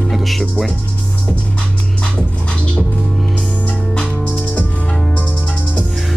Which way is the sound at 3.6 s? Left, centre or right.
Left.